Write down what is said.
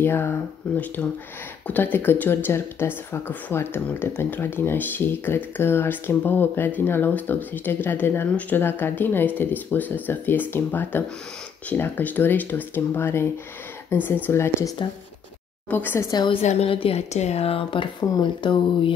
Ea, nu știu, cu toate că George ar putea să facă foarte multe pentru Adina și cred că ar schimba-o pe Adina la 180 de grade, dar nu știu dacă Adina este dispusă să fie schimbată și dacă își dorește o schimbare în sensul acesta. Poc să se auzea melodia aceea, parfumul tău.